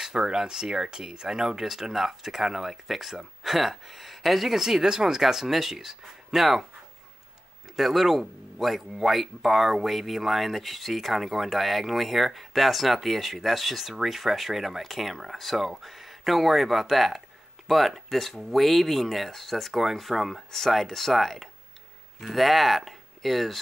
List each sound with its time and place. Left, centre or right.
0.0 s speech: centre
7.7 s speech: centre